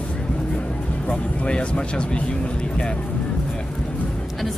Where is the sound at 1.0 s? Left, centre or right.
Left.